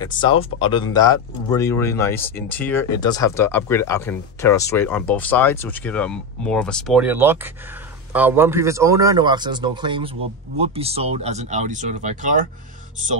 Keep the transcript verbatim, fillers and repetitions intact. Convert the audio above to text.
Itself. But other than that, really, really nice interior. It does have the upgraded Alcantara suede on both sides, which gives it a more of a sportier look. Uh, one previous owner, no accidents, no claims, will, would be sold as an Audi certified car. So.